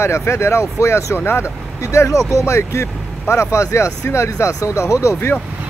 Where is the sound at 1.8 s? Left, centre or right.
Left.